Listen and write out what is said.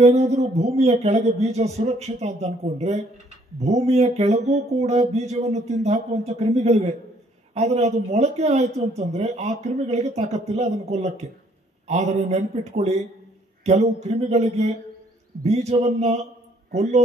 ಏನಾದರೂ ಭೂಮಿಯ ಕೆಳಗೆ ಬೀಜ ಸುರಕ್ಷಿತ ಅಂತ ಅಂದ್ಕೊಂಡ್ರೆ, ಭೂಮಿಯ ಕೆಳಗೂ ಕೂಡ ಬೀಜವನ್ನು ತಿಂದು ಹಾಕುವಂಥ ಕ್ರಿಮಿಗಳಿವೆ. ಆದರೆ ಅದು ಮೊಳಕೆ ಆಯಿತು ಅಂತಂದರೆ ಆ ಕ್ರಿಮಿಗಳಿಗೆ ತಾಕತ್ತಿಲ್ಲ ಅದನ್ನು ಕೊಲ್ಲಕ್ಕೆ. ಆದರೆ ನೆನಪಿಟ್ಕೊಳ್ಳಿ, ಕೆಲವು ಕ್ರಿಮಿಗಳಿಗೆ ಬೀಜವನ್ನು ಕೊಲ್ಲೋ.